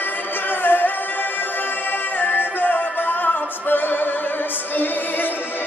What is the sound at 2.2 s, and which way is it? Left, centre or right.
Music, left.